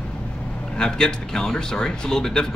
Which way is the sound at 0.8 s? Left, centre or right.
Centre.